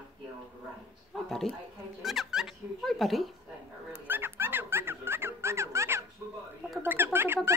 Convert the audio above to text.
Hi, buddy. Hi, buddy.